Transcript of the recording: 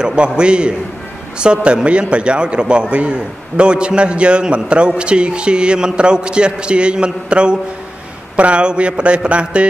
របស់វា សុទ្ធតែមានប្រយោជន៍របស់វា។ ដូច្នេះយើងមិនត្រូវខ្ជីខ្ជា មិនត្រូវខ្ជះខ្ជាយ មិនត្រូវប្រើវាផ្ដេសផ្ដាស់ទេ។